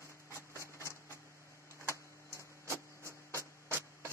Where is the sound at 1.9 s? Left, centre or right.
Left.